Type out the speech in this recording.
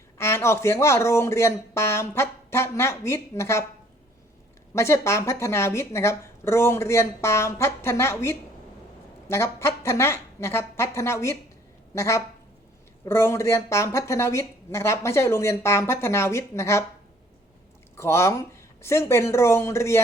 อ่านออกเสียงว่าโรงเรียนปาล์มพัฒนวิทย์นะครับ ไม่ใช่ปาล์มพัฒนาวิทย์นะครับ โรงเรียนปาล์มพัฒนวิทย์ นะครับ พัฒนะนะครับ พัฒนวิทย์นะครับ โรงเรียนปาล์มพัฒนวิทย์นะครับ ไม่ใช่โรงเรียนปาล์มพัฒนาวิทย์นะครับ ของซึ่งเป็นโรงเรียน